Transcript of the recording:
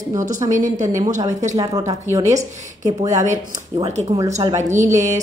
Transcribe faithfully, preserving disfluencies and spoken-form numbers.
Nosotros también entendemos a veces las rotaciones que puede haber, igual que como los albañiles.